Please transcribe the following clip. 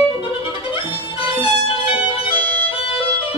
(no speech)